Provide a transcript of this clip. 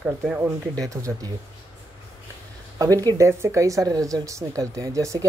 करते हैं और उनकी डेथ हो जाती है। अब इनकी डेथ से कई सारे रिजल्ट्स निकलते हैं, जैसे कि।